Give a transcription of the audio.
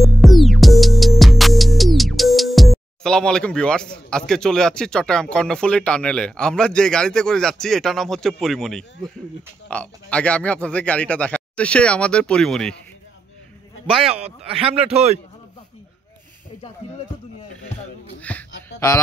আসসালামু আলাইকুম ভিউয়ার্স, আজকে চলে যাচ্ছি চট্টগ্রাম কর্ণফুলী টানেলে। আমরা যে গাড়িতে করে যাচ্ছি এটার নাম হচ্ছে পরিমণি। আগে আমি আপনাদের গাড়িটা দেখাচ্ছি, সে আমাদের পরিমণি। ভাই হ্যামলেট হই। আর।